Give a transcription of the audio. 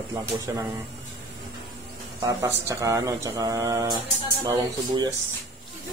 Lang po siya ng patas tsaka ano, tsaka bawang sibuyas.